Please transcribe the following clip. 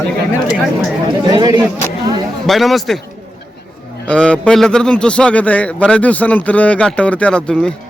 Bye नमस्ते. पहिलं तर तुमचं स्वागत आहे. बऱ्याच दिवसानंतर घाटावरती आला तुम्ही.